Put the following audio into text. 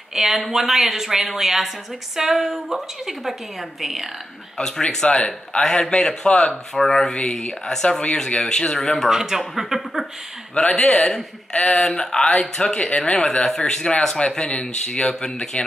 And one night I just randomly asked him, I was like, so what would you think about getting a van? I was pretty excited. I had made a plug for an RV several years ago. She doesn't remember. I don't remember. But I did, and I took it and ran with it. I figured she's going to ask my opinion. She opened the can.